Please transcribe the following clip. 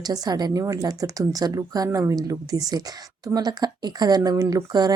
साड्या निवडला तर तुमचा लुक हा नवीन लुक दिसेल. तुम्हाला एखादा नवीन लुक करायचा.